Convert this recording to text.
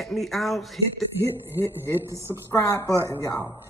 Me out, hit the subscribe button, y'all.